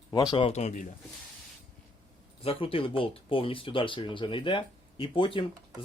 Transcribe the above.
Вашого автомобіля. Закрутили болт повністю, далі він вже не йде. І потім.